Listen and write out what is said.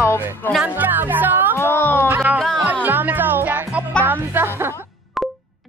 없어. 남자 없어? 남자. 남자.